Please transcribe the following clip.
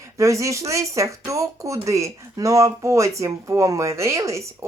Розійшлися хто куди, ну а потім помирились.